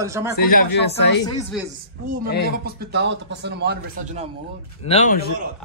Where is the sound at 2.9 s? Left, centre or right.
Right.